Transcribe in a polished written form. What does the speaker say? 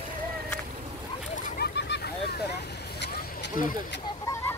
എടുത്തരാം.